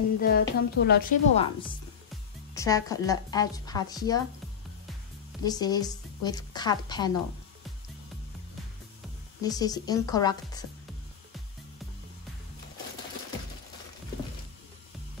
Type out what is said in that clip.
And come to the triple ones. Check the edge part here. This is with cut panel. This is incorrect.